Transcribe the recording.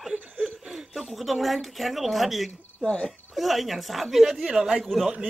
แล้วกูก็ต้องแล่นแข่งกับบักทัดอีก ใช่ เพื่อไอ้หยัง 3 วินาทีแล้วไล่กูเนาะหนี